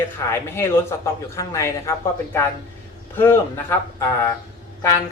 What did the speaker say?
ขายไม่ให้ล้นสต็อกอยู่ข้างในนะครับ ก็เป็นการเพิ่มนะครับ การ